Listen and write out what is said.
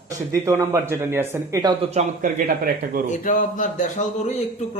দ্বিতীয় নাম্বার যেটা নিয়ে আসছেন, এটাও তো চমৎকার গেটআপের একটা গরু। এটাও আপনার দেশাল গরুই, একটু।